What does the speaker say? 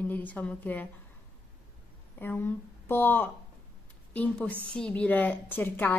Quindi diciamo che è un po' impossibile cercare.